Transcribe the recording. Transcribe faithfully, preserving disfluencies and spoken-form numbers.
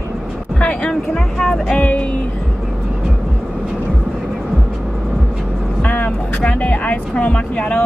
Hi, um, can I have a um, grande iced caramel macchiato?